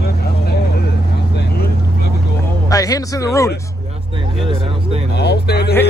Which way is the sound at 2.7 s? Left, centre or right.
Centre.